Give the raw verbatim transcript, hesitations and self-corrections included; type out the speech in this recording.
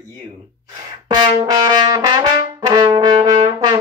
You.